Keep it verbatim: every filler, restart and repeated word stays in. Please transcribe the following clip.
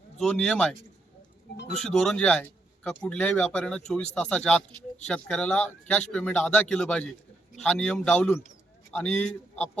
जो नियम आहे, कृषी धोरण जे आहे का कुठल्याही व्यापाऱ्यानं चोवीस तासाच्या आत शेतकऱ्याला कॅश पेमेंट अदा केलं पाहिजे, हा नियम डावलून आणि आपण.